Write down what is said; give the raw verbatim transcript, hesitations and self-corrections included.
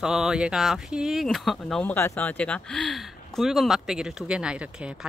얘가 휙 넘어가서 제가 굵은 막대기를 두 개나 이렇게.